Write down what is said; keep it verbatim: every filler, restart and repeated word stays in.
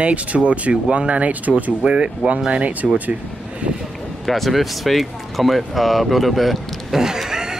H two oh two, one nine H two oh two. Wait, wait, one nine eight two oh two. Guys, if it's fake, comment, uh, Build a Bear.